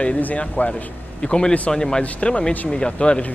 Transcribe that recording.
Eles em aquários. E como eles são animais extremamente migratórios,